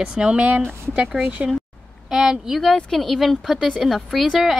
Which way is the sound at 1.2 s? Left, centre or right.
Right.